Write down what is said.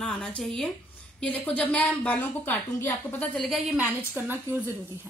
आना चाहिए। ये देखो, जब मैं बालों को काटूंगी आपको पता चलेगा ये मैनेज करना क्यों जरूरी है।